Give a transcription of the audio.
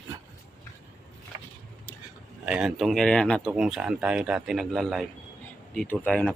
Ayan, tong area na to kung saan tayo dati nagla-live. Dito tayo.